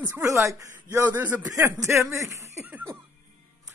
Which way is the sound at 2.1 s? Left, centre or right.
Right.